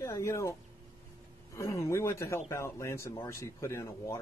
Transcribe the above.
Yeah, you know, we went to help out Lance and Marcy put in a water.